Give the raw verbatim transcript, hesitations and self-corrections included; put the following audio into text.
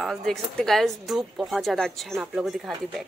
आज देख सकते गाइस धूप बहुत ज़्यादा अच्छा है, मैं आप लोगों को दिखाती हूँ बैक।